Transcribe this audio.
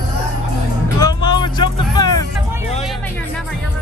Little mama jumped the fence. I want your name and your number. You're